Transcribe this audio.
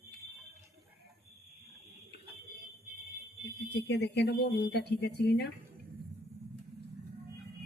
একটু চেখে দেখে নেবো নুনটা ঠিক আছে কিনা।